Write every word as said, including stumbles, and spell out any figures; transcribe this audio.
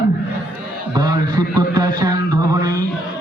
Ball receive করতে আসেন ধবনী।